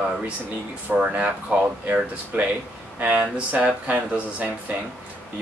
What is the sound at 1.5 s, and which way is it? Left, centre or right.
Speech, right.